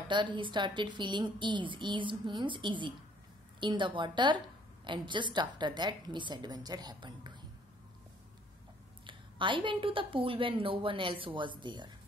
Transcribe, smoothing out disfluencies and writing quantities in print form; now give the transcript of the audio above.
He started feeling ease. Ease means easy in the water, and just after that misadventure happened to him. I went to the pool when no one else was there.